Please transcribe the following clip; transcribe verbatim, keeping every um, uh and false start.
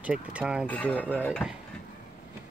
Take the time to do it right.